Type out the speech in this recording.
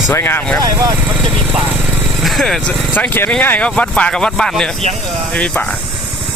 สวยงามครับ ได้ว่ามันจะมีป่า สังเกตง่ายๆครับวัดป่ากับวัดบ้านเนี่ย เสียง ไม่มีป่า